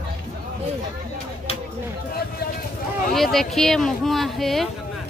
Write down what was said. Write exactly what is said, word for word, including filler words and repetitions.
ये देखिए महुआ है।